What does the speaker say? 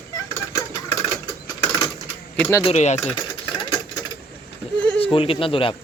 कितना दूर है यहाँ से स्कूल? कितना दूर है आप?